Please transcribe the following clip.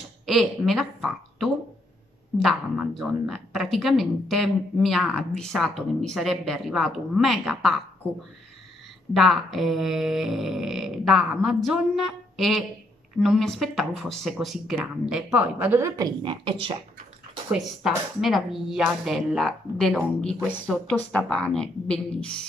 E me l'ha fatto da Amazon. Praticamente mi ha avvisato che mi sarebbe arrivato un mega pacco da Amazon e non mi aspettavo fosse così grande. Poi vado ad aprire e c'è questa meraviglia della DeLonghi, questo tostapane bellissimo.